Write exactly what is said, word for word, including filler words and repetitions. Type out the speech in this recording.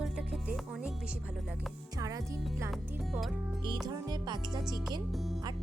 ঝোলটা খেতে অনেক বেশি ভালো লাগে। সারাদিন ক্লান্তির পর এই ধরনের পাতলা চিকেন আর।